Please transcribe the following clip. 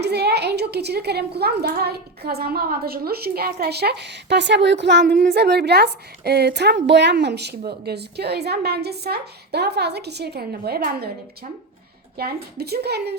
Zehra en çok keçeli kalem kullan, daha kazanma avantajı olur. Çünkü arkadaşlar pastel boya kullandığımızda böyle biraz tam boyanmamış gibi gözüküyor. O yüzden bence sen daha fazla keçeli kalemle boya. Ben de öyle yapacağım. Yani bütün kalemlerimizi